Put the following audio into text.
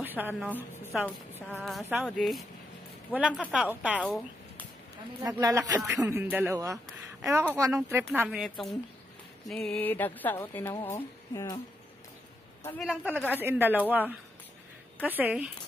Sa ano, sa Saudi, walang katao-tao. Naglalakad kaming dalawa. Ewan ko kung anong trip namin itong ni Dagsa, oh, tingnan mo, oh. You know. Kami lang talaga as in dalawa. Kasi,